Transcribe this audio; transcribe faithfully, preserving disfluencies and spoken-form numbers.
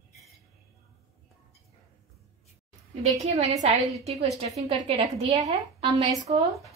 देखिए मैंने सारे लिट्टी को स्टफिंग करके रख दिया है। अब मैं इसको